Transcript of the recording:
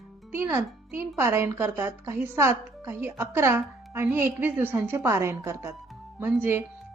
तीन तीन पारायण करतात, काही 7, काही 11 आणि 21 दिवसांचे पारायण करतात. म्हणजे.